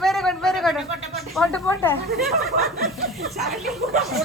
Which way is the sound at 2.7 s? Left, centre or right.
Right.